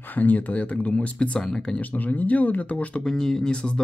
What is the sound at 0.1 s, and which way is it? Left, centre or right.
Speech, left.